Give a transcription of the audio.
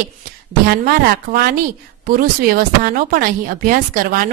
ધ્યાનમાં રાખવાની પુરુષ વ્યવસ્થાનો પણ અહીં અભ્યાસ કરવાનો.